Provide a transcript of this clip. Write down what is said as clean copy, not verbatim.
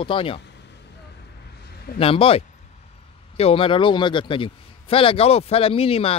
Anya? Nem baj? Jó, mert a ló mögött megyünk. Fele galopp, fele minimál.